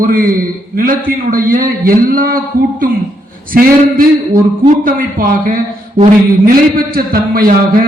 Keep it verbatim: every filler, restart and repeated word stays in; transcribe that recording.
ஒரு நிலத்தினுடைய எல்லா கூட்டும் சேர்ந்து ஒரு கூட்டமைப்பாக, ஒரு நிலை பெற்ற தன்மையாக.